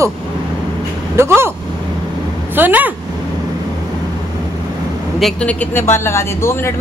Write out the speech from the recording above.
डुगू सुन, देख तूने कितने बार लगा दिए, 2 मिनट।